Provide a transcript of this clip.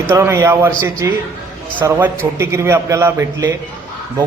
मित्रांनो, या वर्षाची सर्वात छोटी किरवी आपल्याला भेटले. बघू.